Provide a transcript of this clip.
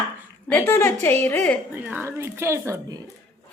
ದೆತೊನೊಚ್ಚ ಇರು. ನಾನು ಇಚ್ಛೆ.